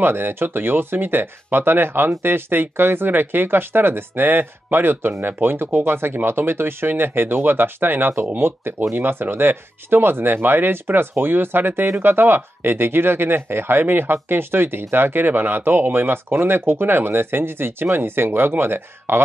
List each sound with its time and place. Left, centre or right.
0.0 s speech: right